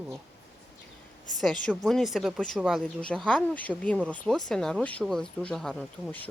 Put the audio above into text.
Все, щоб вони себе почували дуже гарно, щоб їм рослося, нарощувалось дуже гарно, тому що.